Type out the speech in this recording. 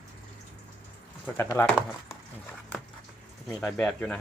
เพื่อการตลาดนะครับ มีหลายแบบอยู่นะ